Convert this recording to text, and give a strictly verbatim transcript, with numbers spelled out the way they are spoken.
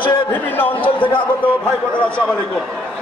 বিভিন্ন অঞ্চল থেকে আগত ভাই বোনেরা, আসসালামু আলাইকুম।